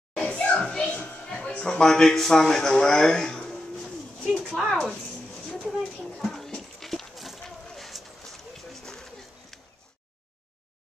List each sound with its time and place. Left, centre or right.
0.1 s children playing: centre
1.0 s a man's voice: left
3.8 s a sound: centre
4.5 s speech: centre
4.7 s a woman's voice: centre
6.1 s a sound: centre